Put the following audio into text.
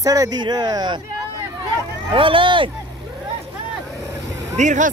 Sere dir. Ole. Dir kha.